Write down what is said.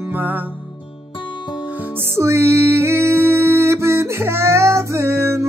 Sleep in heavenly.